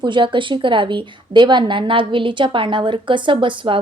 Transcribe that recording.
पूजा कशी करावी, देवांना नागवेलीच्या पानावर कसं बसवावं.